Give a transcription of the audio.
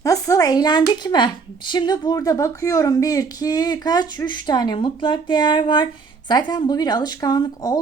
Nasıl, eğlendik mi? Şimdi burada bakıyorum 1, 2, kaç? 3 tane mutlak değer var. Zaten bu bir alışkanlık oldu.